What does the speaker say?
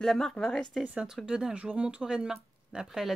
La marque va rester, c'est un truc de dingue. Je vous remontrerai demain, après la